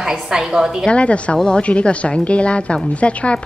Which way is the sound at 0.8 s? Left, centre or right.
Left.